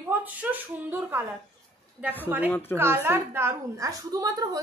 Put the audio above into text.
বীভৎস সুন্দর কালার দেখো, মানে কালার দারুণ। আর শুধুমাত্র।